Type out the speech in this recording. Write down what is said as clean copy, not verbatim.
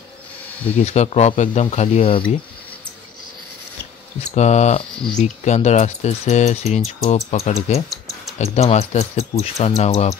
देखिए इसका क्रॉप एकदम खाली है अभी। इसका बीक के अंदर आस्ते से सिरिंज को पकड़ के एकदम आस्ते आस्ते पुश करना होगा।